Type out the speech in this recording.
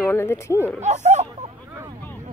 One of the teams.